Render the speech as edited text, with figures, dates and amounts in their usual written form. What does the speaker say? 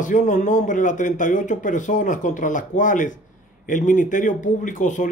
Los nombres de las 38 personas contra las cuales el Ministerio Público